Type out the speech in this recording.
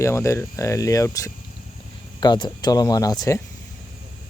আমাদের লেআউট কাজ চলমান আছে।